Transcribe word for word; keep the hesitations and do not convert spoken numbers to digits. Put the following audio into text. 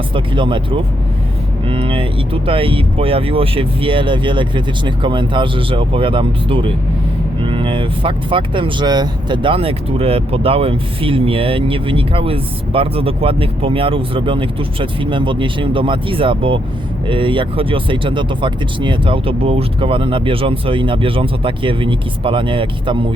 sto kilometrów. I tutaj pojawiło się wiele, wiele krytycznych komentarzy, że opowiadam bzdury. Fakt faktem, że te dane, które podałem w filmie, nie wynikały z bardzo dokładnych pomiarów zrobionych tuż przed filmem w odniesieniu do Matiza, bo jak chodzi o Seicento, to faktycznie to auto było użytkowane na bieżąco i na bieżąco takie wyniki spalania, jakich tam mówiłem.